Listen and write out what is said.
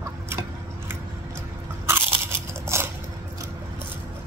(no speech)